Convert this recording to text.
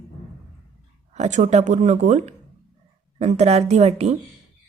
हा छोटा पूर्ण गोल, नंतर अर्धी वाटी.